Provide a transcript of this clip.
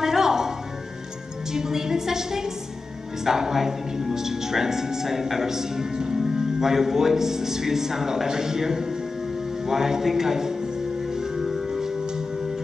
At all. Do you believe in such things? Is that why I think you're the most entrancing sight I've ever seen? Why your voice is the sweetest sound I'll ever hear? Why I think I've...